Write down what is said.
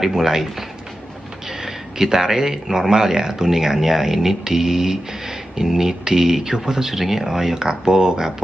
Mulai. Gitare normal ya tuningannya. Ini di iki apa tuh jenenge? Oh ya, capo.